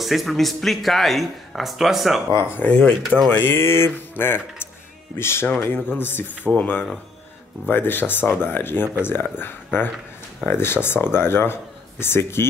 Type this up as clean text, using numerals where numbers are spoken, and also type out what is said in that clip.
Vocês pra me explicar aí a situação. Ó, R8 aí, né? Bichão aí, quando se for, mano, vai deixar saudade, hein, rapaziada, né? Vai deixar saudade, ó. Esse aqui.